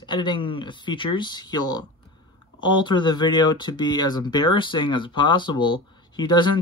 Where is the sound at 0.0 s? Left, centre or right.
Centre.